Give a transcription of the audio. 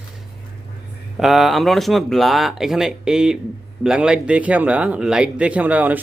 আমরা অনেক সময় এখানে এই ব্ল্যাঙ্ক লাইট দেখে আমরা অনেক।